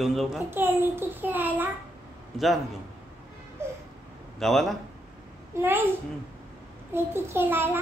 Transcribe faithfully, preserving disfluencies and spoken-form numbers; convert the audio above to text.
घेऊन जाऊ का? केली ती खेळायला. जा ना घेऊन गावाला. नाही. हं. ती खेळायला.